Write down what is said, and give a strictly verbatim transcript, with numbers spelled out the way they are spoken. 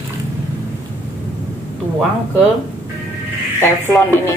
Tuang ke teflon ini.